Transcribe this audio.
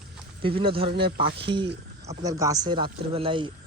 বিভিন্ন ধরনের পাখি আপনার গাছে রাত্রেবেলায়।